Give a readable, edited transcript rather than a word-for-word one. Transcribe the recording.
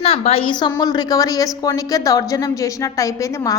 బా ఈ సొమ్ములు రికవరీ చేసుకోనికే దౌర్జన్యం చేసినట్టు అయిపోయింది మా.